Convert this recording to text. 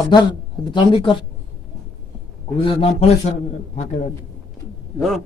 ধর টান দিক কর, কবিতার নাম ফলে স্যার ফাঁকে। ধরো।